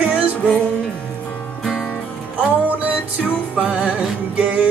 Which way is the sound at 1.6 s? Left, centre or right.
Centre.